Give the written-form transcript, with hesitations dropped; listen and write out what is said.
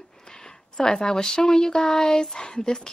So as I was showing you guys, this